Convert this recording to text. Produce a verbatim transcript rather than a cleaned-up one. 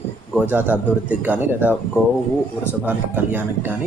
గోజాతి అభివృద్ధికి కానీ లేదా గోవు వృషభానికి కళ్యాణానికి కానీ.